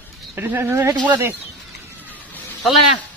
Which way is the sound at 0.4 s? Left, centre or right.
Right.